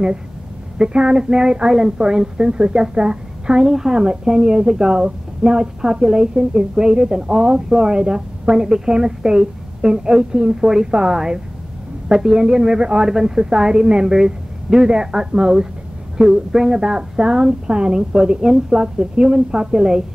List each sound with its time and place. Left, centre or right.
0.7 s a woman's voice: right